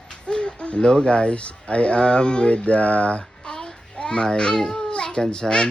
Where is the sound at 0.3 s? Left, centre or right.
Left.